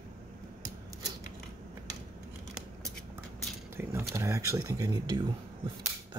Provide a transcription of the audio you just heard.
Tight enough that I actually think I need to lift that.